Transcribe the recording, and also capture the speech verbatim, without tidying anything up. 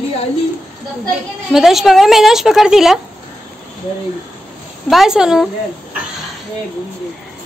मेधांश पकड, मेधांश पकड तिला. बाय सोनू.